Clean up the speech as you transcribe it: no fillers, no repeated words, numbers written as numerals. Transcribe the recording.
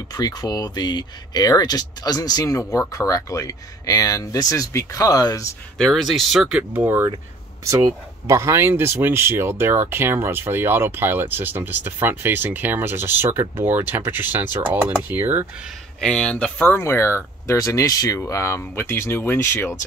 Precool the air. It just doesn't seem to work correctly. And this is because there is a circuit board. So behind this windshield, there are cameras for the autopilot system, just the front-facing cameras. There's a circuit board, temperature sensor all in here. And the firmware, there's an issue with these new windshields.